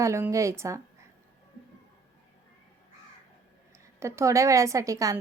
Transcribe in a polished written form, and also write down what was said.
घालून घ्यायचा. तर थोड्या वेळासाठी कांदा.